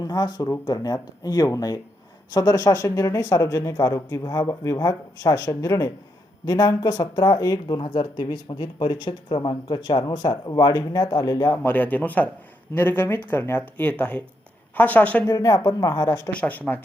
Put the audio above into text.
पुन्हा सुरू करण्यात येऊ नये. सदर शासन निर्णय सार्वजनिक आरोग्य विभाग शासन निर्णय दिनांक 17/1/2023मधील परिच्छेद क्रमांक 4नुसार वाढविण्यात आलेल्या मर्यादेनुसार निर्गमित करण्यात येत आहे. हा शासन निर्णय आपण महाराष्ट्र शासनाच्या.